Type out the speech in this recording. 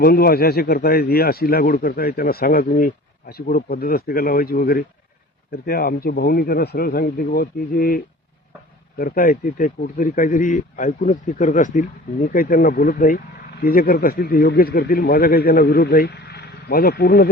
बंधू असे असे करतायत, ही अशी लागवड करतायत, त्यांना सांगा तुम्ही, अशी कुठं पद्धत असते का लावायची वगैरे. तर त्या आमच्या भाऊनी त्यांना सरळ सांगितले की बाबा ते जे करतायत ते ते कुठंतरी काहीतरी ऐकूनच ते करत असतील, मी काही त्यांना बोलत नाही. ते जे करत असतील ते योग्यच करतील, माझा काही त्यांना विरोध नाही. माझा पूर्ण.